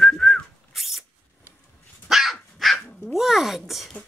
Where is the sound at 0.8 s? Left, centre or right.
Centre.